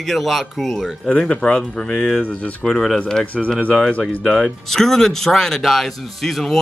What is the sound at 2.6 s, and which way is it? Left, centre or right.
Speech, centre.